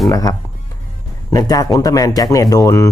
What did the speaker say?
นะครับ หลังจากอุลตร้าแมนแจ็คเนี่ยโดน